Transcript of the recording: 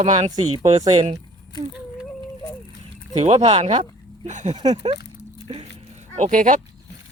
ประมาณ4%ถือว่าผ่านครับ โอเคครับ